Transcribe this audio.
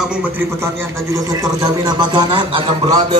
Menteri Pertanian dan juga Keterjaminan Makanan akan berada.